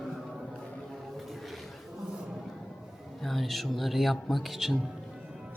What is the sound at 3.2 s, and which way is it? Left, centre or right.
Speech, centre.